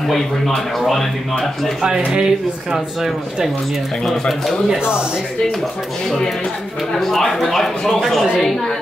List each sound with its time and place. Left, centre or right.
0.7 s a woman's voice: centre
2.0 s speech: centre
4.6 s speech: right
6.0 s a woman's voice: centre